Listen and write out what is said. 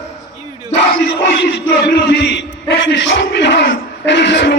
জাতির ঐতিহ্য বিরোধী একটি সংবিধান এদেশের।